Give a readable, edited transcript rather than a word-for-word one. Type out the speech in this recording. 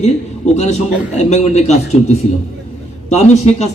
ওখানে সম্ভব এমব্যাঙ্কমেন্টের কাজ চলতেছিল। তো আমি সে কাজ।